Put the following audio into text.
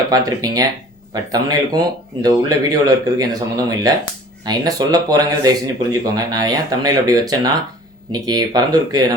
பார்த்துருப்பீங்க. பட் தமிழுக்கும் இந்த உள்ள வீடியோவில் இருக்கிறதுக்கு எந்த சம்மந்தமும் இல்லை. நான் என்ன சொல்ல போகிறேங்கிறத தயவு செஞ்சு புரிஞ்சுக்கோங்க. நான் ஏன் தமிழில் அப்படி வச்சேன்னா, இன்றைக்கி பரந்தூருக்கு.